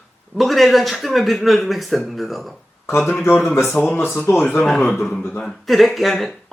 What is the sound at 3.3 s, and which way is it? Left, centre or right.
Speech, left.